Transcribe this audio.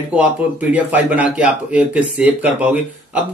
को आप PDF file बना के आप एक सेव कर पाओगे। अब।